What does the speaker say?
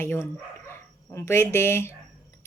Ngayon. Kung pwede,